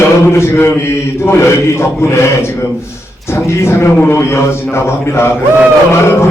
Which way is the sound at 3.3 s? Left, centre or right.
Left.